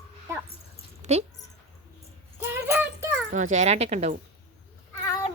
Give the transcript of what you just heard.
ആ ചേരാട്ടൊക്കെ ഉണ്ടാവും.